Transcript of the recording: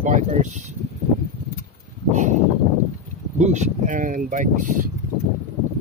Bikers, bus and bikes.